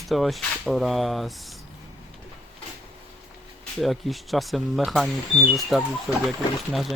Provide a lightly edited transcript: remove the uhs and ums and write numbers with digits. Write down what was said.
Czystość oraz czy jakiś czasem mechanik nie zostawił sobie jakiegoś narzędzia.